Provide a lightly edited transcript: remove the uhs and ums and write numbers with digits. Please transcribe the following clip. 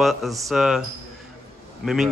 S miminkem.